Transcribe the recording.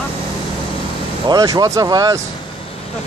Alles schwarz auf weiß.